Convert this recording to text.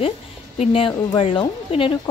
പിന്നെ വെള്ളവും പിന്നെ ഒരു